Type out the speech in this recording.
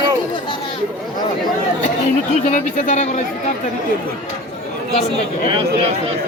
দুজনের পিছিয়ে দাঁড়া করাইছি, তাড়াতাড়ি।